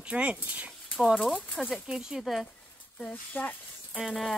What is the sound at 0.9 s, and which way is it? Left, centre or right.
Speech, centre.